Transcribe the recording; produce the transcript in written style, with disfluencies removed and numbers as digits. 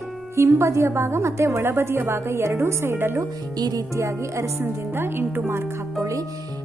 ಹಿಂಬದಿಯ ಭಾಗ ಮತ್ತು ಒಳಬದಿಯ ಭಾಗ ಎರಡೂ ಸೈಡಲ್ಲೂ ಈ ರೀತಿಯಾಗಿ ಅರಸಿನದಿಂದ ಇಂಟು ಮಾರ್ಕ್ ಹಾಕೊಳ್ಳಿ.